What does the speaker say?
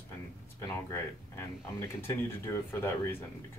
It's been all great, and I'm going to continue to do it for that reason, because.